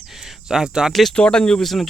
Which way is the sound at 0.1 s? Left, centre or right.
Centre.